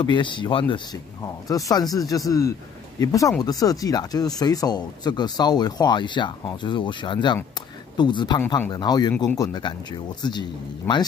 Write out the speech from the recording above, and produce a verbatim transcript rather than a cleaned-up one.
别喜欢的型哈，这算是就是也不算我的设计啦，就是随手这个稍微画一下哈，就是我喜欢这样肚子胖胖的，然后圆滚滚的感觉，我自己蛮。